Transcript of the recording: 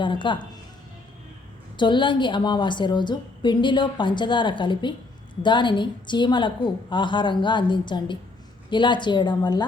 కనుక చొల్లంగి అమావాస్య రోజు పిండిలో పంచదార కలిపి దానిని చీమలకు ఆహారంగా అందించండి. ఇలా చేయడం వల్ల.